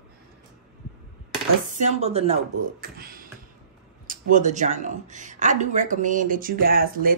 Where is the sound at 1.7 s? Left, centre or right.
Centre.